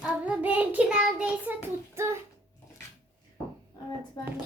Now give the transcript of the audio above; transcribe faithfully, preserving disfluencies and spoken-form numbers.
Abla, benimki neredeyse tuttu. Evet, ben.